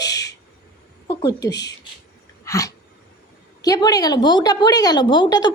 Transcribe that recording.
ও কুট্টুস, হায়, কে পড়ে গেল? বউটা পড়ে গেল, বউটা তো।